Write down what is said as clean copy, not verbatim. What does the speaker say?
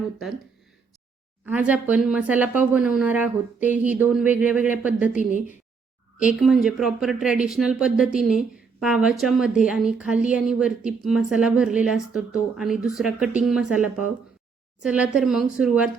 होतात. आज आपण मसाला पाव बनवणार आहोत, तेही दोन वेगळ्या वेगळ्या पद्धतीने. एक म्हणजे प्रॉपर ट्रॅडिशनल पद्धतीने पावाच्या मध्ये आणि खाली आणि वरती मसाला भरलेला असतो तो, आणि दुसरा कटिंग मसाला पाव. चला तर मग सुरुवात.